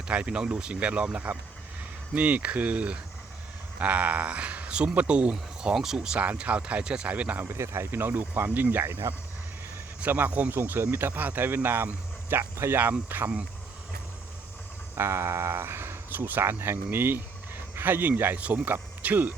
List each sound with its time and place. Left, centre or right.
0.1 s a man's voice: centre
6.1 s speech: right
7.4 s speech: right
8.8 s speech: right
10.0 s speech: right
10.5 s speech: right
14.9 s speech: right